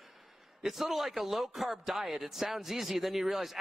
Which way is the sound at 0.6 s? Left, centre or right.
Centre.